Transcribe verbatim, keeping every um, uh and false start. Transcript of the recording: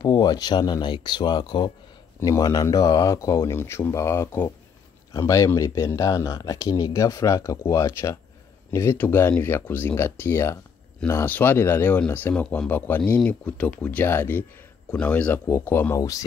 Achana na ex wako, ni mwanandoa wako au ni mchumba wako ambaye mlipendana lakini ghafla akakuacha. Ni vitu gani vya kuzingatia? Na swali la leo linasema kwamba kwa nini kutokujali kunaweza kuokoa mahusiano.